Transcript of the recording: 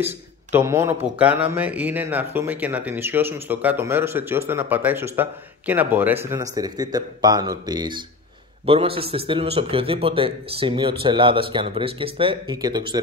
Το μόνο που κάναμε είναι να έρθουμε και να την ισιώσουμε στο κάτω μέρος, έτσι ώστε να πατάει σωστά και να μπορέσετε να στηριχτείτε πάνω της. Μπορούμε να σας τη στείλουμε σε οποιοδήποτε σημείο της Ελλάδας και αν βρίσκεστε ή και το εξωτερικό.